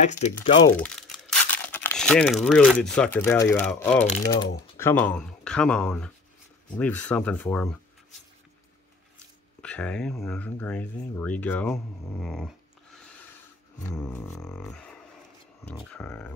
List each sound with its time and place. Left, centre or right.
0.0 s speech: left
0.3 s speech: centre
9.6 s speech: centre
13.8 s speech: centre